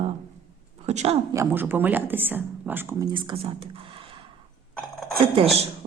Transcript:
Хоча я можу помилятися, важко мені сказати. Це теж.